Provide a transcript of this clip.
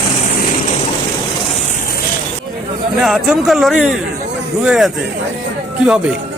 না, আচমকা লরি ঢুকে গেছে। কিভাবে?